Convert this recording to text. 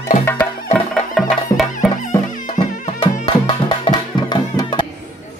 (no speech)